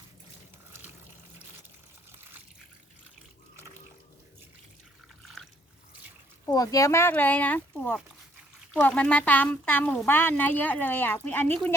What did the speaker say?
ปลวกเยอะมากเลยนะปลวกมันมาตามหมู่บ้านนะเยอะเลยอ่ะอันนี้คุณ